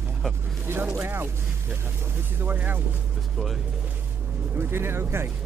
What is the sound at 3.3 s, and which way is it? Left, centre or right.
Speech, centre.